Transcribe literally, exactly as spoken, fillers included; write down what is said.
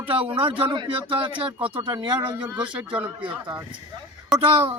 ওটা ওনার জনপ্রিয়তা আছে আর কতটা নিহারঞ্জন ঘোষের জনপ্রিয়তা আছে। ওটা।